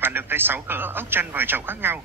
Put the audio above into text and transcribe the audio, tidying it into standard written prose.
Bạn được tới 6 cỡ ốc chân vòi chậu khác nhau.